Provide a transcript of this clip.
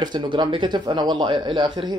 عرفت انه gram negative أنا والله إلى اخره.